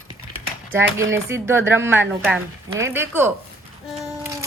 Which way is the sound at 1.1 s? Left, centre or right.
Centre.